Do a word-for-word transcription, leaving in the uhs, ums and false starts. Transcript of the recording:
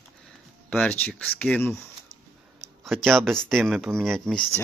Перчик скину. Хоча б з тими поміняти місця.